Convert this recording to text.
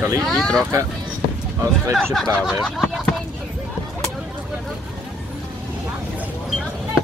I trochę ostrej przyprawy.